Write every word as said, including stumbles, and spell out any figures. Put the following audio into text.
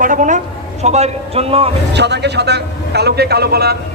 বাড়াবো না। সবার জন্য আমি সাদাকে সাদা, কালোকে কালো বলার।